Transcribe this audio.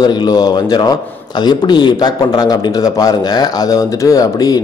Kilo வஞ்சரம் அது எப்படி பேக் பண்ணுறாங்க அப்படின்றத பாருங்கள். அதை வந்துட்டு அப்படி.